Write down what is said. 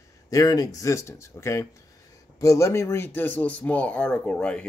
They're in existence, okay? But let me read this little small article right here.